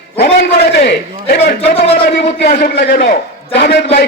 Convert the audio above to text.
প্রমাণ করেছে এবার যত বাধা বিপত্তি আসুক না কেন, জাভেদ ভাই।